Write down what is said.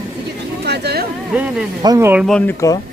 이게 두릅 맞아요? 네네네. 황이 얼마입니까?